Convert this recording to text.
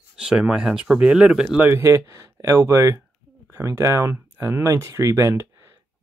So my hand's probably a little bit low here, elbow coming down, and 90-degree bend.